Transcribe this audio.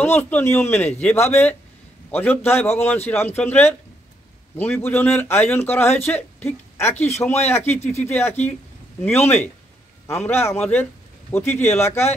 সমস্ত নিয়ম মেনে যেভাবে অযোধ্যায় ভগবান শ্রী রামচন্দ্রের ভূমি পূজনের আয়োজন করা হয়েছে, ঠিক একই সময়, একই তিথিতে, একই নিয়মে আমরা আমাদের প্রতিটি এলাকায়।